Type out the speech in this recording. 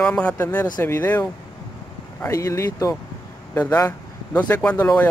Vamos a tener ese video ahí listo, ¿verdad? No sé cuándo lo voy a